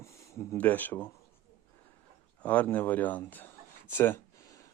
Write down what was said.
Дешево. Гарний варіант. Це.